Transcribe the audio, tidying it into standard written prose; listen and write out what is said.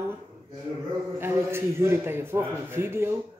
En ik zie jullie bij de volgende video.